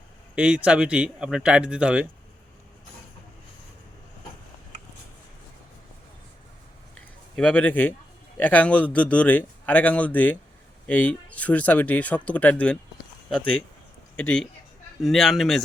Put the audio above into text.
এই চাবিটি আপনার টাইট দিতে হবে। এভাবে রেখে এক আঙুল ধরে আরেক আঙুল দিয়ে এই সুইচ চাবিটি শক্ত করে টাইট দেবেন, যাতে এটি না নেমে।